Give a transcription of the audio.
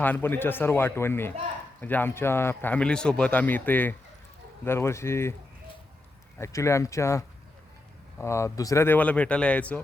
लहानपणीच्या सर्व आठवणी, म्हणजे आमच्या फॅमिलीसोबत आम्ही इथे दरवर्षी ॲक्च्युली आमच्या दुसऱ्या देवाला भेटायला यायचो.